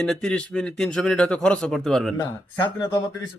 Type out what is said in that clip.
30 minute 300 minute হয়তো খরচও করতে পারবেন না। 7 দিনে তো আমার 30।